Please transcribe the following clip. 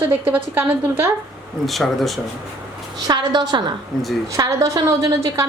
দেখতে পাচ্ছি কানের দুলটা 10.5 আনা। 10.5 আনা। জি। 10.5 আনা ওজনের যে কানের।